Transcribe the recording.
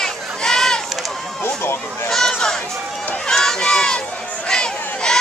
Bulldog him down, that's all right.